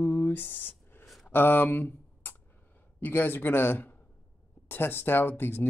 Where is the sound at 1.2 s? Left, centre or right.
Left.